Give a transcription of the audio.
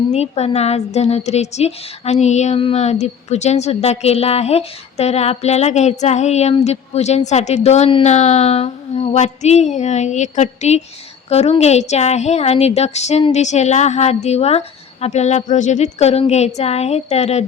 पण आज धनत्रयोदशी आणि यमदीपपूजनसुद्धा केलं आहे. तर आपल्याला घ्यायचं आहे यमदीपपूजनसाठी दोन वाती एकट्टी करून घ्यायच्या आहे आणि दक्षिण दिशेला हा दिवा आपल्याला प्रज्वलित करून घ्यायचा आहे. तर.